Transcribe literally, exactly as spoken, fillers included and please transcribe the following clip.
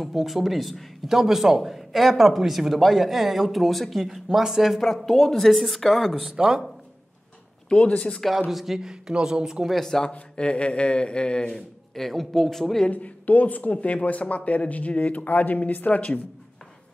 Um pouco sobre isso. Então, pessoal, é para a Polícia Civil da Bahia? É, eu trouxe aqui, mas serve para todos esses cargos, tá? Todos esses cargos aqui que nós vamos conversar é, é, é, é, um pouco sobre ele, todos contemplam essa matéria de direito administrativo.